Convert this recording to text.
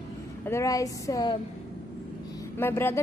Otherwise, my brother.